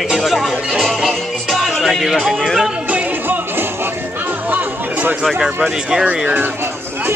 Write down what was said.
Swanky looking unit. This looks like our buddy Gary or.